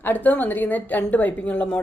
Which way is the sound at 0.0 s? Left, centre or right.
Left.